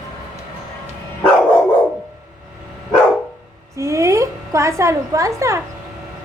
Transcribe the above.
Si? Kuasa lu, kuasa.